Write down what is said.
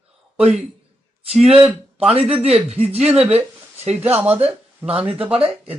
ওই চিড়ে পানিতে দিয়ে ভিজিয়ে নেবে, সেইটা আমাদের না নিতে পারে।